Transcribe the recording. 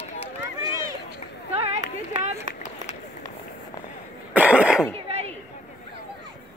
It's all right. Good job. Get ready.